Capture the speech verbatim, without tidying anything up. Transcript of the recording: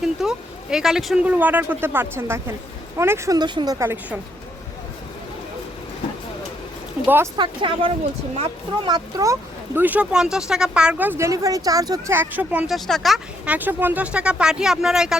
কিন্তু এই কালেকশনগুলো অর্ডার করতে পারছেন। দেখেন, অনেক সুন্দর সুন্দর কালেকশন। গজ থাকছে, আবারও বলছি, মাত্র মাত্র দুইশো পঞ্চাশ টাকা পার গজ। ডেলিভারি চার্জ হচ্ছে একশো পঞ্চাশ টাকা। একশো পঞ্চাশ টাকা পাঠিয়ে আপনারা এই।